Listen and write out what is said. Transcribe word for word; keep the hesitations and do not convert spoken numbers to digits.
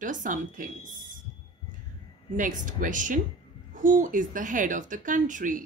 Some things. Next question. Who is the head of the country?